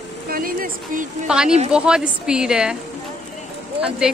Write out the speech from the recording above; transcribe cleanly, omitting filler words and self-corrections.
पानी ना स्पीड में जा रहा है। पानी बहुत स्पीड है, आप देख।